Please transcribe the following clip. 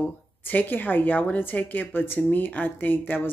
Take it how y'all want to take it, but to me, I think that was